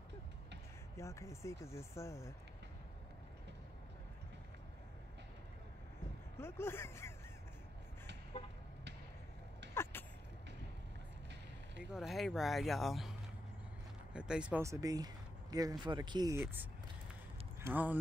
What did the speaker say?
Y'all can't see because it's sun. Look, look. They go to hayride, y'all. That they supposed to be giving for the kids. I don't